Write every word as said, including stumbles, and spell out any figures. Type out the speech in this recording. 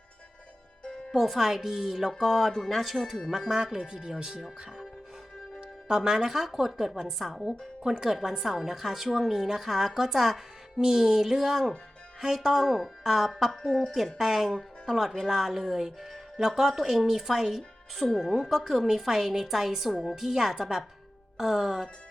โปรไฟล์ดีแล้วก็ดูน่าเชื่อถือมากๆเลยทีเดียวเชียวค่ะ ต่อมานะคะคนเกิดวันเสาร์คนเกิดวันเสาร์นะคะ ช่วงนี้นะคะก็จะมีเรื่องให้ต้องอปรับปรุงเปลี่ยนแปลงตลอดเวลาเลย แล้วก็ตัวเองมีไฟสูงก็คือมีไฟในใจสูงที่อยากจะแบบเอ่อ